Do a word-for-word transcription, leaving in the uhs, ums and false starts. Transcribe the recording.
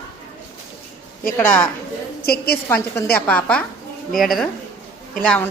ఇక్కడ చెక్కీస్ పంచుతుంది ఆ పాప లీడరు. ఇలా.